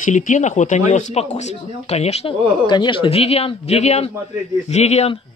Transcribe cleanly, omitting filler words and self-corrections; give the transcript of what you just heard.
Филиппинах, вот они вот спокойно. Конечно, конечно. Вивиан, Вивиан, Вивиан.